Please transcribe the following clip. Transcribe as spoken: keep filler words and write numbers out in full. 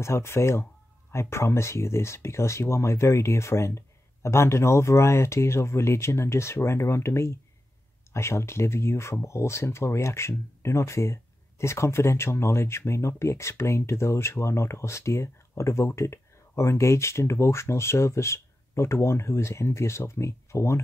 Without fail. I promise you this because you are my very dear friend. Abandon all varieties of religion and just surrender unto me. I shall deliver you from all sinful reaction. Do not fear. This confidential knowledge may not be explained to those who are not austere or devoted or engaged in devotional service, nor to one who is envious of me. For one